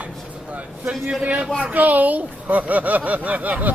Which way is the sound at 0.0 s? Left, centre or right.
Right.